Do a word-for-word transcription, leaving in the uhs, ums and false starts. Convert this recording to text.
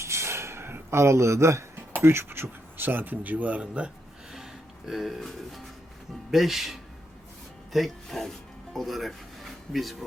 Aralığı da üç buçuk santim civarında. beş tek tel olarak biz bunu